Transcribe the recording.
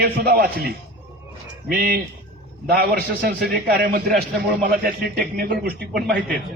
सुद्धा वाचली. मी 10 वर्ष संसदीय कार्यमंत्री असल्यामुळे मला त्यातली टेक्निकल गोष्टी पण माहिती आहेत.